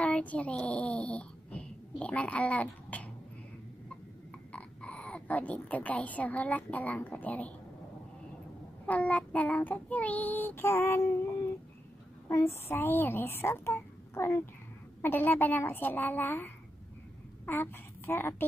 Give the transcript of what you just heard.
Surgery. Di man allowed ako dito, guys. So hulat na lang ko diri. Hulat na lang ko diri kan unsay resulta kung madala ba namo si Lala after.